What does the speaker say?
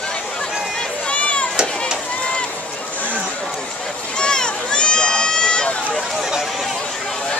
They saw trips to the left, motion to the left.